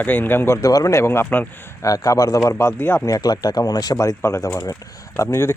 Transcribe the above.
টাকা ইনকাম করতে পারবেন এবং আপনার খাবার দাবার বাদ দিয়ে আপনি 1 লাখ টাকা মনে হয় বাড়িতে পাঠাতে পারবেন। আপনি যদি